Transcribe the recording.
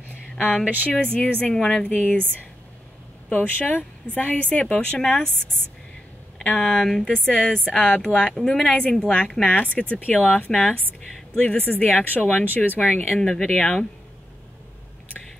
But she was using one of these Boscia, is that how you say it? Boscia masks. This is a black luminizing black mask. It's a peel-off mask. I believe this is the actual one she was wearing in the video.